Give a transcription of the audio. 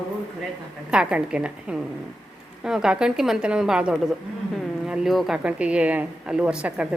ಕಾಕಣ್ಕಿನ. ಹ್ಞೂ, ಕಾಖಂಡಕಿ ಮಂತನ ಭಾಳ ದೊಡ್ಡದು. ಅಲ್ಲಿಯೂ ಕಾಕಣ್ಕಿಗೆ ಅಲ್ಲೂ ವರ್ಷ ಕರ್ದಿರ್ತಾರೆ.